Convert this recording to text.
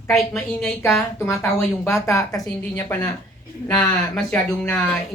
Kahit maingay ka, tumatawa yung bata kasi hindi niya pa na masyadong na.